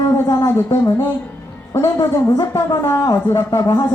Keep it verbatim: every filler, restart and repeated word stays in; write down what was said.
회전하기 때문에 운행 도중 무섭다거나 어지럽다고 하셔.